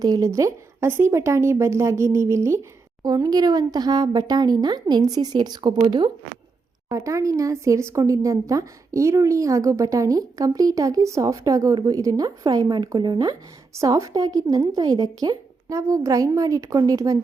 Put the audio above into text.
ಹೇಳಿದ್ರೆ ಹಸಿ ಬಟಾಣಿ ಬದಲಾಗಿ ನೀವಿಲ್ಲಿ ಒಣಗಿರುವಂತಹ ಬಟಾಣಿನ ನೆನೆಸಿ ಸೇರಿಸ್ಕೋಬೋದು. ಬಟಾಣಿನ ಸೇರಿಸ್ಕೊಂಡಿದ ನಂತರ ಈರುಳ್ಳಿ ಹಾಗೂ ಬಟಾಣಿ ಕಂಪ್ಲೀಟಾಗಿ ಸಾಫ್ಟ್ ಆಗೋವರೆಗೂ ಇದನ್ನು ಫ್ರೈ ಮಾಡ್ಕೊಳ್ಳೋಣ. ಸಾಫ್ಟ್ ಆಗಿದ ನಂತರ ಇದಕ್ಕೆ ನಾವು ಗ್ರೈಂಡ್ ಮಾಡಿ ಇಟ್ಕೊಂಡಿರುವಂಥ.